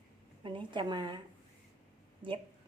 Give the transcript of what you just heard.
วันนี้จะมา เย็บ